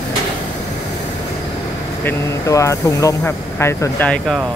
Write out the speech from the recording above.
เป็นตัวถุงลมครับ ใครสนใจก็